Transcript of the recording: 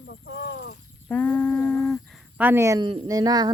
บ่พอ ป้าเนียนในหน้า